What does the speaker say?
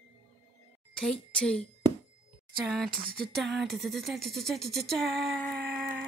Take two.